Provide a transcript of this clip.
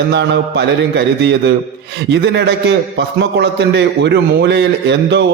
എന്നാണ് പലരും കരുതിയത്. ഇതിനിടയ്ക്ക് ഭസ്മക്കുളത്തിന്റെ ഒരു മൂലയിൽ എന്തോ